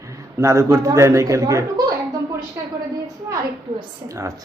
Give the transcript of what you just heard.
নাড়ু করতে দেয় নাই কালকে। বড়টুকু একদম পরিষ্কার করে দিয়েছি, আর একটু আছে। আচ্ছা।